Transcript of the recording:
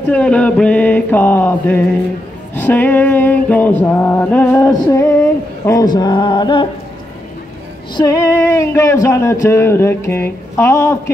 To the break of day. Sing Hosanna, sing Hosanna, sing Hosanna to the King of Kings.